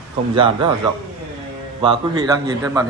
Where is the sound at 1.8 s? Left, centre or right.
Centre.